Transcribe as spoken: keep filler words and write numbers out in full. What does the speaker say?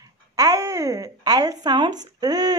L. L sounds L.